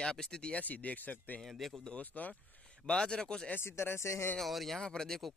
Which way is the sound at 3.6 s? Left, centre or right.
Left.